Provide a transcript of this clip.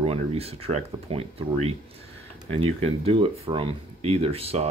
Whenever you subtract the 0.3, and you can do it from either side.